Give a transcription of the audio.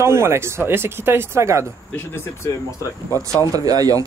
Só um, Alex. Esse aqui tá estragado. Deixa eu descer pra você mostrar aqui. Bota só um aí, ó.